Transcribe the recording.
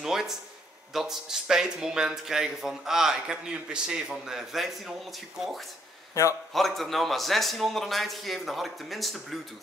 Nooit dat spijtmoment krijgen van, ah, ik heb nu een PC van 1500 gekocht. Ja. Had ik er nou maar 1600 aan uitgegeven, dan had ik tenminste Bluetooth.